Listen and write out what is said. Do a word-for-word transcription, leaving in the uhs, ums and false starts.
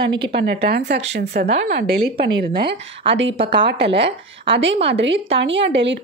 அன்றைக்கி பண்ண டிரான்சாக்ஷன்ஸை தான் நான் டெலீட் பண்ணியிருந்தேன். அது இப்போ காட்டலை. அதே மாதிரி தனியாக டெலீட்.